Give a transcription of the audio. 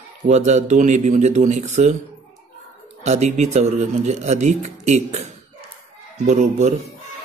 वजा 2ab म्हणजे 2x अधिक बीचा वर्ग म्हणजे अधिक 1 बरोबर.